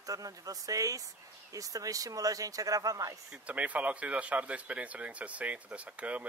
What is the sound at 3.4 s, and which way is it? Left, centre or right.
Speech, centre.